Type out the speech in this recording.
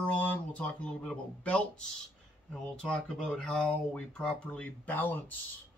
On, we'll talk a little bit about belts, and we'll talk about how we properly balance.